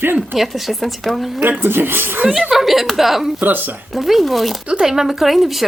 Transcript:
Ja też jestem ciekawa. Jak to nie wiesz? No nie pamiętam. Proszę. No wyjmuj. Tutaj mamy kolejny wisior.